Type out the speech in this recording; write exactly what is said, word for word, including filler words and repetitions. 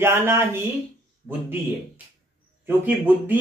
जाना ही बुद्धि है, क्योंकि बुद्धि।